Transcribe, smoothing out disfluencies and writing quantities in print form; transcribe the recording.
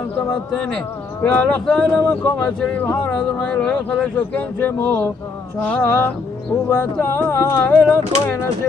תמתנה. והלכת אל המקום אשר יבחר אדוני אלוהיך לשכן שמו שם, ובאת אל הכהן אשר